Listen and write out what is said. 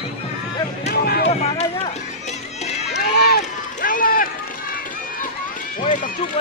Đây một tí bóng chưa phá ngay nhá. Leo lên, leo lên. Ôi, tập trung.